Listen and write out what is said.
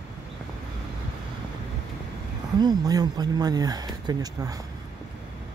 Ну, в моем понимании, конечно,